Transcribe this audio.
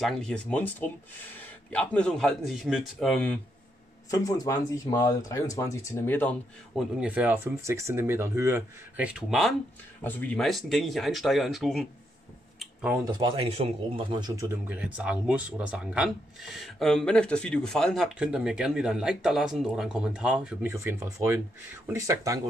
Klangliches Monstrum. Die Abmessungen halten sich mit 25 mal 23 cm und ungefähr 5-6 cm Höhe recht human. Also wie die meisten gängigen Einsteigerendstufen. Und das war es eigentlich so im Groben, was man schon zu dem Gerät sagen muss oder sagen kann. Wenn euch das Video gefallen hat, könnt ihr mir gern wieder ein Like da lassen oder einen Kommentar. Ich würde mich auf jeden Fall freuen. Und ich sage danke.